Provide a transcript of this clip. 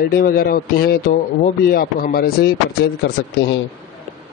वगैरह होती हैं तो वो भी आप हमारे से परचेज कर सकते हैं।